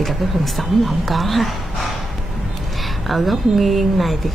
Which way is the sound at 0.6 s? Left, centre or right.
Centre.